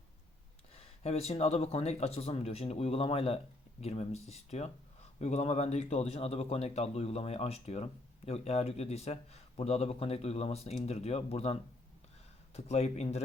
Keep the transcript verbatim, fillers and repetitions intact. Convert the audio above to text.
Evet, şimdi Adobe Connect açılsın mı diyor. Şimdi uygulamayla girmemizi istiyor. Uygulama bende yüklü olduğu için Adobe Connect adlı uygulamayı aç diyorum. Yok, eğer yüklü değilse burada Adobe Connect uygulamasını indir diyor. Buradan tıklayıp indir.